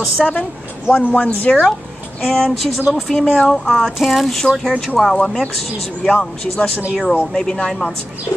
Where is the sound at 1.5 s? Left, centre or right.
Centre.